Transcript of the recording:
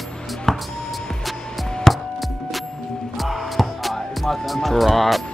Alright, it's my turn, my turn. Drop.